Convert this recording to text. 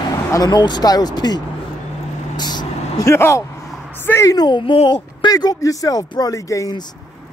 And an old Styles P. Yo, say no more. Big up yourself, Broly Gainz.